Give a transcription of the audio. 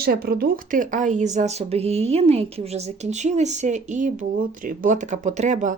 Ще продукти, а і засоби гігієни, які вже закінчилися, і була така потреба.